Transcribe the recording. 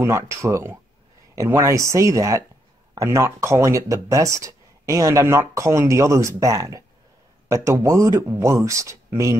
Not true. And when I say that, I'm not calling it the best, and I'm not calling the others bad. But the word worst means